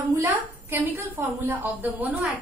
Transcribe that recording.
Chemical formula of the monoatomic.